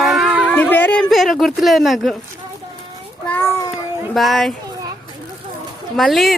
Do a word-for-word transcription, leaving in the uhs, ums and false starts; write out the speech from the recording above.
నీ పేరేం పేరు గుర్తులేదు నాకు. బాయ్. మళ్ళీ.